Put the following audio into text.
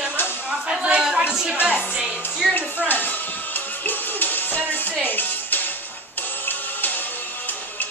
Off of the Chipette. You're in the front. Center stage.